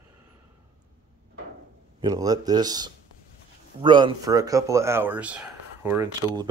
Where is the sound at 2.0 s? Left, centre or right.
Centre.